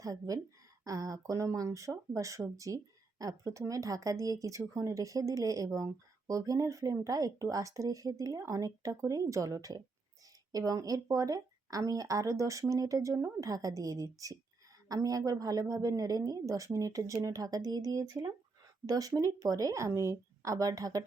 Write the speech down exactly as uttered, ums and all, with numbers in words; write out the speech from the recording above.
থাকবেন, কোনো মাংস বা সবজি প্রথমে ঢাকা দিয়ে কিছুক্ষণ রেখে দিলে এবং ওভেনের ফ্লেমটা একটু আস্তে রেখে দিলে অনেকটা করেই জল ওঠে। এবং এরপরে আমি আরও দশ মিনিটের জন্য ঢাকা দিয়ে দিচ্ছি। আমি একবার ভালোভাবে নেড়ে নিয়ে দশ মিনিটের জন্য ঢাকা দিয়ে দিয়েছিলাম। দশ মিনিট পরে আমি আবার ঢাকাটা।